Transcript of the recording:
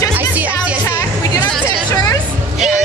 I see. We did our pictures.